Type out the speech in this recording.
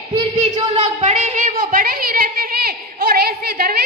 फिर भी जो लोग बड़े हैं वो बड़े ही रहते हैं और ऐसे दरवेश।